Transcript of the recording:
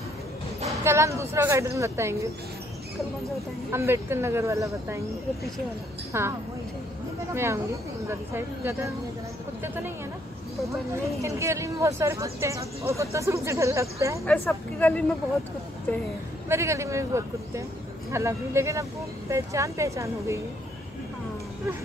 कल हम दूसरा गार्डन बताएंगे। कल कौन सा बताएंगे? अम्बेडकर नगर वाला बताएंगे। वो पीछे वाला। हाँ, मैं आऊँगी उधर साइड। ज़्यादा कुत्ते तो नहीं है ना? पता नहीं। इनकी गली में बहुत सारे कुत्ते हैं और कुत्तों से मुझे डर लगता है। अरे सबकी गली में बहुत कुत्ते हैं। मेरी गली में भी बहुत कुत्ते हैं हालांकि, लेकिन अब वो पहचान पहचान हो गई है। हाँ।